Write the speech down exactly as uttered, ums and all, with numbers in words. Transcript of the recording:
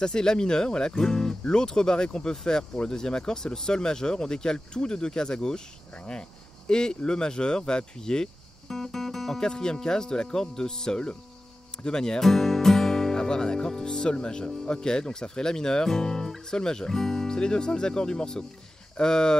Ça c'est la mineur, voilà, cool. L'autre barré qu'on peut faire pour le deuxième accord, c'est le sol majeur. On décale tout de deux cases à gauche. Et le majeur va appuyer en quatrième case de la corde de sol, de manière à avoir un accord de sol majeur. Ok, donc ça ferait la mineur, sol majeur. C'est les deux seuls accords du morceau. Euh,